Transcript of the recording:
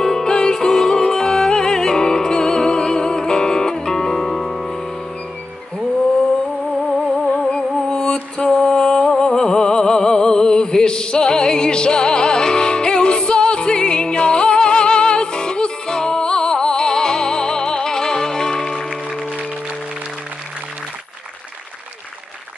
Tens doente. Ou talvez seja eu sozinha a soluçar.